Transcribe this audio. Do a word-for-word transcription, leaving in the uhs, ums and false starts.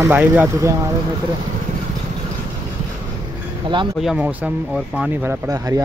भाई भी आ चुके हैं हमारे मित्र। सलाम भैया, मौसम और पानी भरा पड़ा हरियाली।